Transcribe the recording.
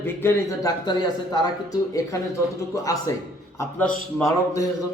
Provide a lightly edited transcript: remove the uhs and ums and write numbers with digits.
বিজ্ঞানী যে ডাক্তারি আছে তারা কিন্তু এখানে যতটুকু আছে আপনার মানব দেহের জন্য।